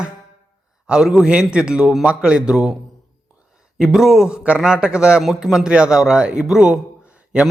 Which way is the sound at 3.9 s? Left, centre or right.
Centre.